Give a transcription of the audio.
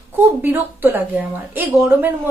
খুব বিরক্ত লাগে আমার এই গরমের।